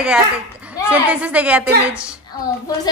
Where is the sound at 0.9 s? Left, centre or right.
Centre.